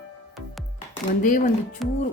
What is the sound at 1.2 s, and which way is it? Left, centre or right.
Speech, left.